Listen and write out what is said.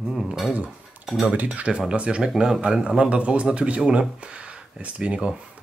Also, guten Appetit, Stefan. Lass dir schmecken, ne? Und allen anderen da draußen natürlich auch, ne? Esst weniger.